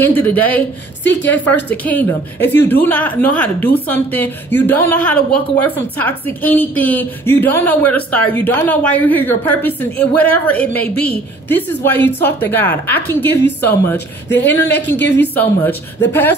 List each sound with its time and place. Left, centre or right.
0.0 s a woman's voice: centre
14.4 s a woman's voice: centre
15.0 s a woman's voice: left
15.3 s a woman's voice: centre